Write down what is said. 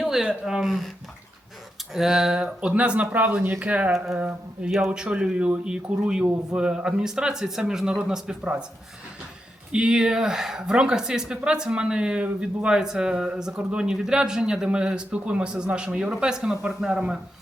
Одне з направлень, яке я очолюю і курую в адміністрації, це міжнародна співпраця. І в рамках цієї співпраці в мене відбуваються закордонні відрядження, де ми спілкуємося з нашими європейськими партнерами.